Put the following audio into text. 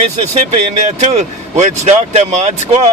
Mississippi in there too, which Dr. Mod Squad.